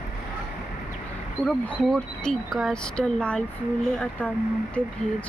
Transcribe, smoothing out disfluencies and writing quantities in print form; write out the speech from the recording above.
পুরো ভর্তি গাছটা লাল ফুলে, আর তার মধ্যে ভেজা।